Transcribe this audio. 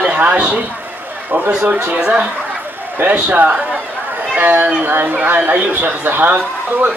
Xaashi oo ka soo jeeda beesha Ayuub Sheekh Saxaaq.